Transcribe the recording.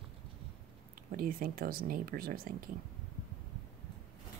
What do you think those neighbors are thinking?